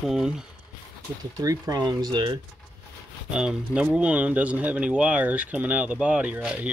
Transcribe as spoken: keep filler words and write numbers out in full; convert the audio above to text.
One with the three prongs there. Um, number one doesn't have any wires coming out of the body right here.